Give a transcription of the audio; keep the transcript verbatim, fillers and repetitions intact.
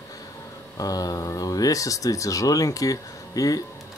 Увесистый, тяжеленький и